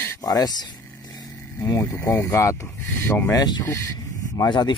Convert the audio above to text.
Parece muito com o gato doméstico, mas a